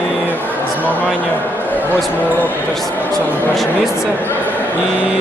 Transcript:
Змагання восьмого року теж саме перше місце. І